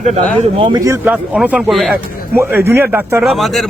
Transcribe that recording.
মহামিছিল plus অনশন করবে junior ডাক্তাররা। আমাদের।